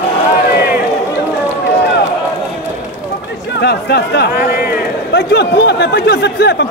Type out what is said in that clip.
Став, став, став. Пойдет плотно, пойдет зацепом.